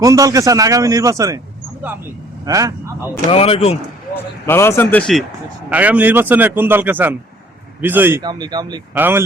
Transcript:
কোন দলকে চান আগামী নির্বাচনে? হ্যাঁ, আসসালামু আলাইকুম, ভালো আছেন? দেশি আগামী নির্বাচনে কোন দলকে চান বিজয়ী? আওয়ামী।